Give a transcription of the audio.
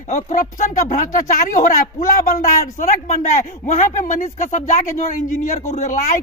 Corruption का भ्रष्टाचारी हो रहा है, पुला बन रहा है, सड़क बन रहा है, वहां पे मनीष कश्यप जाके जो इंजीनियर को रिलाई।